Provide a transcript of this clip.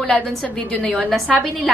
Mula dun sa video na yon na sabi nila.